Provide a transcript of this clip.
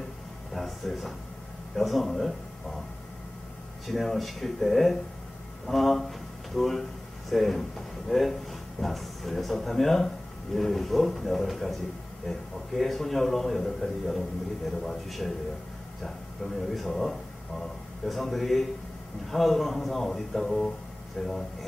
다섯, 여섯. 여성을 진행을 시킬 때 하나, 둘, 셋, 넷, 다섯, 여섯 하면 일곱, 여덟 가지. 예, 어깨에 손이 올라오면 여덟 가지 여러분들이 내려와 주셔야 돼요. 자, 그러면 여기서 여성들이 하나, 둘은 항상 어디 있다고 제가